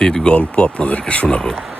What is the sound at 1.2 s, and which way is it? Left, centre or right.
Speech, centre.